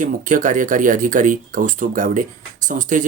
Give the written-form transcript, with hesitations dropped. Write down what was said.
मुख्य कार्यकारी अधिकारी कौस्तुभ गावडे, संस्थेचे.